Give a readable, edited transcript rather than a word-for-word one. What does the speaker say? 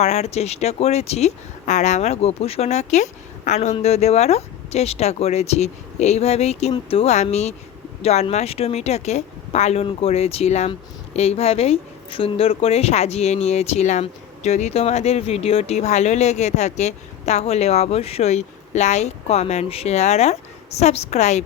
করার চেষ্টা করেছি আর আমার গোপুসোনাকে আনন্দ দেওয়ারও চেষ্টা করেছি। এইভাবেই কিন্তু আমি জন্মাষ্টমীটাকে পালন করেছিলাম, এইভাবেই সুন্দর করে সাজিয়ে নিয়েছিলাম। যদি তোমাদের ভিডিওটি ভালো লেগে থাকে তাহলে অবশ্যই like, comment, share আর সাবস্ক্রাইব।